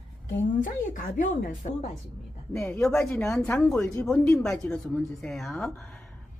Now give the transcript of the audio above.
굉장히 가벼우면서 좋은 바지입니다. 네, 이 바지는 장골지 본딩 바지로 주문 주세요.